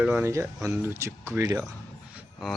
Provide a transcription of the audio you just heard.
ಹೇಳುವನಿಗೆ ಒಂದು ಚಿಕ್ಕ ವಿಡಿಯೋ.